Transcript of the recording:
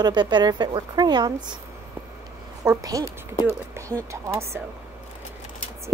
Little bit better if it were crayons or paint. You could do it with paint also. Let's see.